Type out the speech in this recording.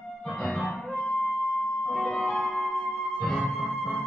(no speech)